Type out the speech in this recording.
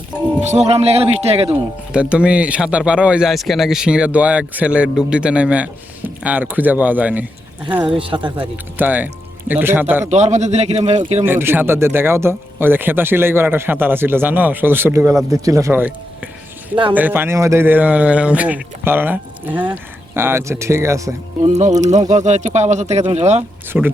100 গ্রাম লেগে গেলে 20 টাকা দেবো। তা তুমি সাঁতার পারো? ওই যে আজকে নাকি সিংড়া দোয়া এক ছেলে ডুব দিতে নেমে আর খুঁজে পাওয়া যায়নি। হ্যাঁ, আমি সাঁতার পারি। তাই একটু সাঁতার দোয়ার মধ্যে দিলে কিরম কিরম? একটু সাঁতার দিয়ে দেখাও তো। ওই যে খেতা সেলাই করা একটা সাঁতার আছিল জানো, ছোট ছোটবেলা দিচ্ছিল সবাই। না। এই পানির মধ্যে এরকম এরকম এরকম। পারো না? হ্যাঁ। আচ্ছা ঠিক আছে। নৌকা তো হচ্ছে কয় বছর থেকে তুমি খেলা? ছোট।